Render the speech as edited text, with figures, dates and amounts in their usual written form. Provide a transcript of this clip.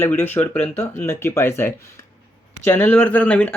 Video शेवटपर्यंत नक्की पाहायचा आहे. चॅनलवर जर नवीन